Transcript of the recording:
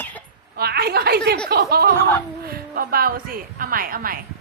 ว้ายว้ายเจ็บคอเบาๆสิ เอาใหม่ เอาใหม่